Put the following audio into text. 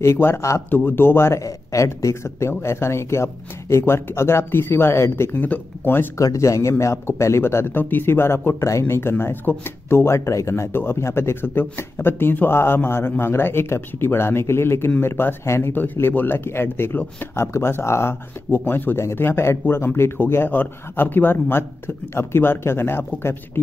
एक बार आप दो बार ऐड देख सकते हो, ऐसा नहीं है कि आप एक बार, अगर आप तीसरी बार ऐड देखेंगे तो कॉइन्स कट जाएंगे, मैं आपको पहले ही बता देता हूँ। तीसरी बार आपको ट्राई नहीं करना है, इसको दो बार ट्राई करना है। तो अब यहाँ पे देख सकते हो, यहाँ पे 300 आ मांग रहा है एक कैपेसिटी बढ़ाने के लिए, लेकिन मेरे पास है नहीं, तो इसलिए बोल रहा है कि ऐड देख लो, आपके पास आ वो कॉइन्स हो जाएंगे। तो यहाँ पे ऐड पूरा कंप्लीट हो गया है। और अब की बार क्या करना है, आपको कैपेसिटी।